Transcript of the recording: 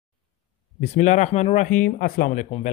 बिस्मिल्लाहिर्रहमानिर्रहीम, अस्सलाम वालेकुम।